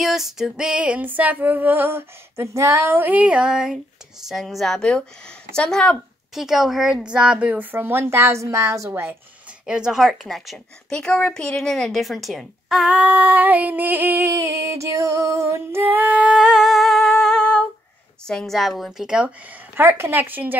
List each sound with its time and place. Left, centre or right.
0.0 s female singing: centre; by 3.0 s right
3.0 s speech: right; by 5.9 s centre
6.3 s a woman's voice: centre
7.5 s speech: right
9.7 s a woman's voice: centre
10.9 s speech: centre
12.9 s female singing: right
14.3 s music: right
15.8 s female singing: right
16.3 s humming: centre
18.2 s speech: centre
18.9 s a woman's voice: centre
19.7 s speech: right